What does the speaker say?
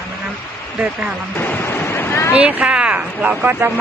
น้ำเดินไปหาลำ นี่ค่ะ เราก็จะมา